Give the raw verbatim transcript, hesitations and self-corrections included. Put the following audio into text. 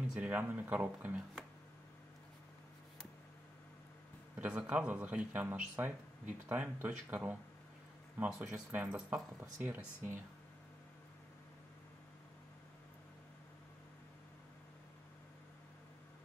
Деревянными коробками. Для заказа заходите на наш сайт виптайм точка ру. Мы осуществляем доставку по всей России.